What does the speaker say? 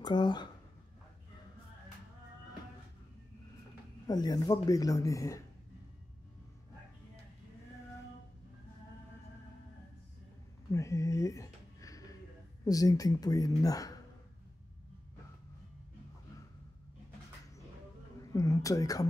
Ka a lian vak bik lo ni hi. Hei zing thingpui in na chaw ei kham.